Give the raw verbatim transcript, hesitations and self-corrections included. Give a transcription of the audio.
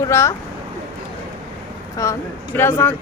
Buğra. Kaan. Birazdan.